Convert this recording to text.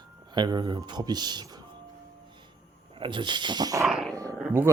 아이고, 포비 씨. 뭐가.